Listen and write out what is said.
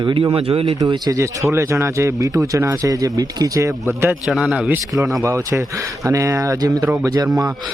વિડીયોમાં જોઈ લીધું હોય છે, જે છોલે ચણા છે, બીટુ ચણા છે, જે બીટકી છે, બધા જ ચણાના 20 કિલોના ભાવ છે. અને આજે મિત્રો બજારમાં.